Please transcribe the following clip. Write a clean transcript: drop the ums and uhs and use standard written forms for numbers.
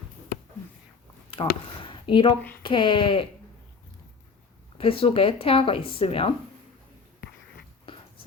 그러니까 이렇게 뱃속에 태아가 있으면.